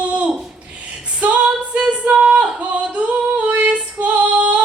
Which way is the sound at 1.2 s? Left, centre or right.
Right.